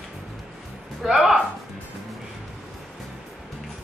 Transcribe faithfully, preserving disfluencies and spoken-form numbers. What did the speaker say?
Prueba.